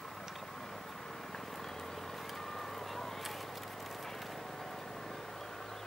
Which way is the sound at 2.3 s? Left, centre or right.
Centre.